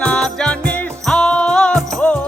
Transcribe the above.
না জানি সাধ।